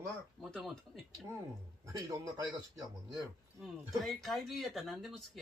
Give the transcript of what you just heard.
な。もともとね。うん。いろんな貝が好きやもんね。うん。貝類やったら何でも好き。